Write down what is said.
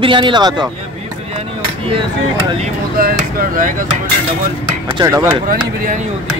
बिरयानी लगाते हो आप? ये बीफ बिरयानी होती है, इसमें हलीम होता है, इसका जायका समझ डबल। अच्छा, डबल। पुरानी बिरयानी होती है।